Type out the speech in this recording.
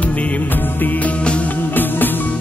Niềm tin.